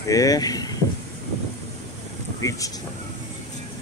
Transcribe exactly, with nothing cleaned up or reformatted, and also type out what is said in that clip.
Okay, reached.